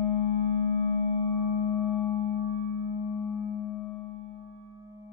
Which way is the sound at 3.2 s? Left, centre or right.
Left.